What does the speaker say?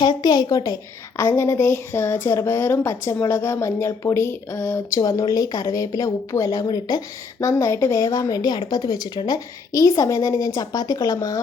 Healthy ആയിക്കോട്ടെ. അങ്ങനെ ദേ ചെറുപയറും പച്ചമുളക്, മഞ്ഞൾപ്പൊടി, ചുവന്നുള്ളി, കറിവേപ്പില, ഉപ്പും എല്ലാം കൂടി ഇട്ട് നന്നായിട്ട് വേവാൻ വേണ്ടി അടുപ്പത്ത് വെച്ചിട്ടുണ്ട്. ഈ സമയം തന്നെ ഞാൻ ചപ്പാത്തിക്കുള്ള മാവ്.